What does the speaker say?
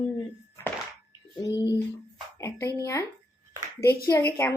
এই একটাই নিয়ে আয়, দেখি আগে কেমন।